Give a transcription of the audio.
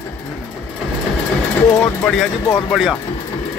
बहुत बढ़िया जी, बहुत बढ़िया।